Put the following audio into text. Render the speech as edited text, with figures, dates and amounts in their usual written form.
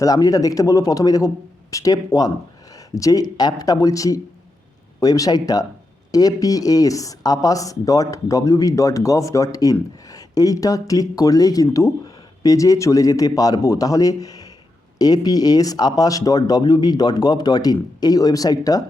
তাহলে আমি যেটা দেখতে বলবো, প্রথমে দেখো স্টেপ 1, যেই অ্যাপটা বলছি ওয়েবসাইটটা apasapas.wb.gov.in, এইটা ক্লিক করলেই কিন্তু পেজে চলে যেতে পারবো। তাহলে apasapas.wb.gov.in এই ওয়েবসাইটটা।